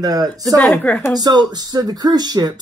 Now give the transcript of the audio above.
The background. So the cruise ship.